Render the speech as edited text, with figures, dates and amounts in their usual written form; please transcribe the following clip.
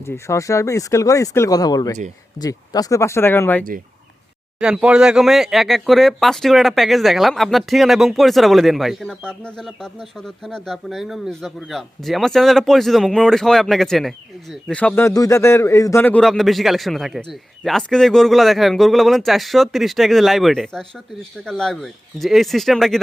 জি, সরাসরি আসবে, স্কেল করে স্কেল কথা বলবে। জি। জি, তো আজকে পাঁচটা দেখাবেন ভাই। জি। যান, পর্যায়ক্রমে এক এক করে পাঁচটি করে একটা প্যাকেজ দেখালাম। আপনার ঠিকানা এবং পরিচয়টা বলে দিন ভাই। ঠিকানা পাবনা জেলা, পাবনা সদর থানা, দাপুনা ইউনিয়ন, মির্জাপুর গ্রাম। জি, আমার চ্যানেলে একটা পরিচিত মুখ, মোটামুটি সবাই আপনাকে চেনে। জি। যে সব ধরনের দুই দাঁতের এই ধরনের গরু আপনার বেশি কালেকশনে থাকে। জি। যে আজকে যে গরুগুলো দেখালেন, গরুগুলো বলেন 430 টাকা কেজি লাইভ ওয়েটে। 430 টাকা লাইভ ওয়েট। যে এই সিস্টেমটা কি?